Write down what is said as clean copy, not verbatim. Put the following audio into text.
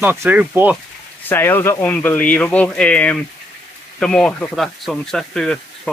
Not true, but sales are unbelievable. The more, look at that sunset through the